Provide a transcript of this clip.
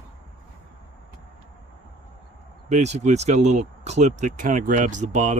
Basically, it's got a little clip that kind of grabs the bottom.